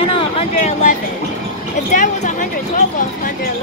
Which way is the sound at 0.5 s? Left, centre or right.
Left.